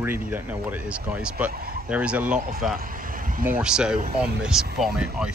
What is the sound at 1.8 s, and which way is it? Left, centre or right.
Speech, centre.